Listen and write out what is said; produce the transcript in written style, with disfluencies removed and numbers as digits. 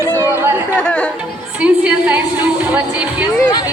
So our sincere thanks to our chief guest.